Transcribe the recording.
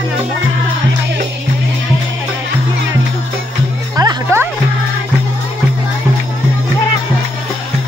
अरे हटो।